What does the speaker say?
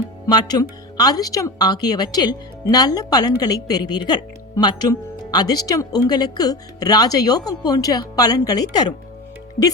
மற்றும் அதிர்ஷ்டம் ஆகியவற்றில் நல்ல பலன்களை பெறுவீர்கள் மற்றும் அதிர்ஷ்டம் உங்களுக்கு ராஜயோகம் போன்ற பலன்களை தரும்.